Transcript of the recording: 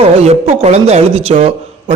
எப்போ குழந்தை அழுதுச்சோ.